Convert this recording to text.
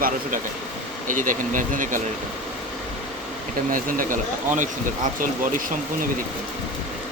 1200 টাকায়। এই যে দেখেন ম্যাজেন্টা কালার, এটা ম্যাজেন্টা কালারটা অনেক সুন্দর, আঁচল বডি সম্পূর্ণ ব্যতিক্রম।